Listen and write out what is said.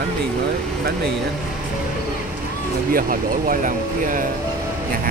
Bánh mì mới, bánh mì đó. Mà bây giờ họ đổi qua làm một cái nhà hàng.